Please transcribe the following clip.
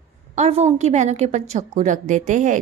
और वो उनकी बहनों के ऊपर चक्कू रख देते हैं।